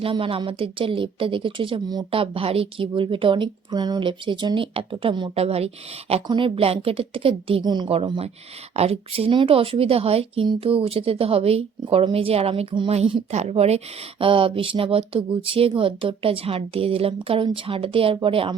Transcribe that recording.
আর আমাদের যা লেপটা দেখেছো, যা মোটা ভারী, কী বলবো, এটা অনেক পুরানো লেপ, সেই জন্যই এতটা মোটা ভারী। এখনের ব্ল্যাঙ্কেটের থেকে দ্বিগুণ গরম হয়, আর সেই জন্য একটু অসুবিধা হয়, কিন্তু গুছোতে তো হবেই, গরমে যে আরামে ঘুমাই। তারপরে বিছানাপত্র গুছিয়ে ঘরদোরটা ঝাঁট দিয়ে দিলাম, কারণ ঝাঁট দেওয়ার পরে।